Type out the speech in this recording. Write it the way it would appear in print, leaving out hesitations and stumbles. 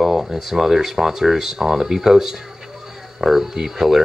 And some other sponsors on the B post or B pillar.